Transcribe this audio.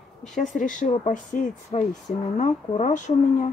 Сейчас решила посеять свои семена. Кураж у меня.